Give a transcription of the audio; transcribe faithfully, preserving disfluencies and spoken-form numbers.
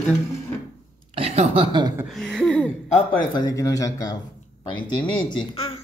Apa fazendo aqui não já carro? Aparentemente.